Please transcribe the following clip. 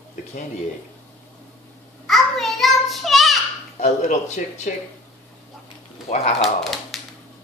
The candy egg. A little chick. A little chick chick? Wow.